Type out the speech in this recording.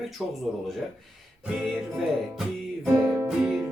Çok zor olacak. 1 ve 2 ve 1.